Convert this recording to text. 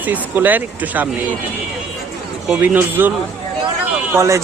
স্কুলের একটু সামনে, কবি নজরুল কলেজ।